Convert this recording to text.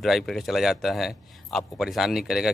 Drive करके चला जाता है, आपको परेशान नहीं करेगा।